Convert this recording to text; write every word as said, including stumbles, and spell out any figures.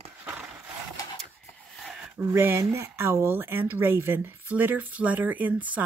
Wren, owl, and raven flitter flutter inside.